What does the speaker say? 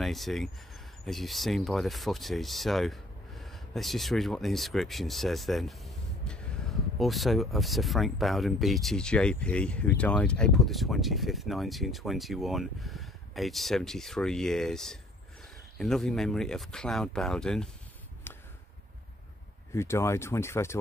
As you've seen by the footage. So let's just read what the inscription says then. Also of Sir Frank Bowden BTJP, who died April the 25th, 1921, aged 73 years. In loving memory of Cloud Bowden, who died 21st of